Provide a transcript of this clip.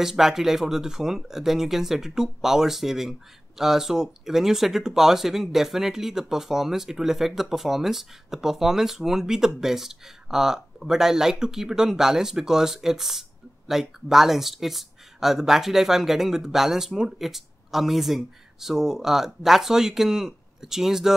Battery life of the phone, then you can set it to power saving. So when you set it to power saving, definitely the performance, it will affect the performance. The performance won't be the best, but I like to keep it on balance because it's like balanced. It's the battery life I'm getting with the balanced mode, it's amazing. So that's how you can change the